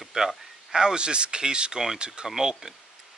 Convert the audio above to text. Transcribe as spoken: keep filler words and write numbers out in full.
About how is this case going to come open?